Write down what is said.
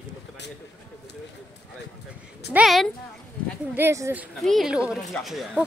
Then there's this field over here.